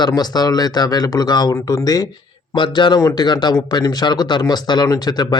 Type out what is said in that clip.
ధర్మస్థలంలో అయితే అవైలబుల్గా ఉంటుంది. మధ్యాహ్నం 1:30 ధర్మస్థలం నుంచి అయితే.